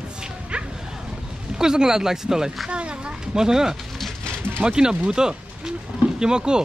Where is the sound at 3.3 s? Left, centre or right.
Centre.